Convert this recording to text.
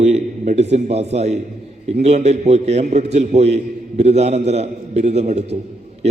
Medicine പാസ്സായി, ഇംഗ്ലണ്ടിൽ പോയി കേംബ്രിഡ്ജിൽ പോയി ബിരുദാനന്തര ബിരുദമെടുത്തു.